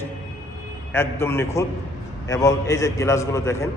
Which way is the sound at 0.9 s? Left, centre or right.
Centre.